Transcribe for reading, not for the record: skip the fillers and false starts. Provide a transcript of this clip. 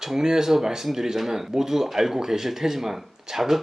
정리해서 말씀드리자면 모두 알고 계실 테지만 자극